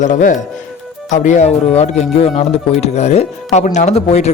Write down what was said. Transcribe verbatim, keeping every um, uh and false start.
தடவை அப்படியே அவர் வாட்டுக்கு எங்கேயோ நடந்து போயிட்டுருக்காரு. அப்படி நடந்து போயிட்டு.